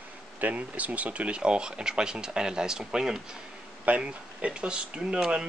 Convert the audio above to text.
Denn es muss natürlich auch entsprechend eine Leistung bringen. Beim etwas dünneren